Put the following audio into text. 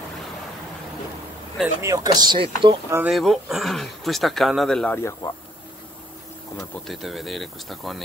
Nel mio cassetto avevo questa canna dell'aria qua, come potete vedere, questa qua.